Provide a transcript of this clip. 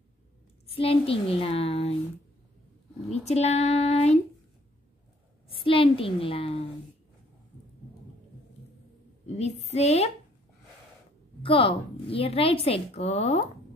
Slanting line. Which line? Slanting line. Which shape? Curve. Here right side curve.